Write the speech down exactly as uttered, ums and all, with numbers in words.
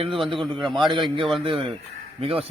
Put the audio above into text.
இருந்து வந்து கொண்டிருக்கிற மாடுகள் இங்கே வந்து மிகவும்.